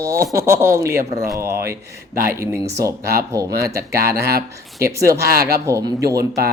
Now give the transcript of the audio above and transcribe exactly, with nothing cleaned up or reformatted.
งเรียบร้อย ได้อีกหนึ่งศพครับผมจัดการนะครับ เก็บเสื้อผ้าครับผมโยนไป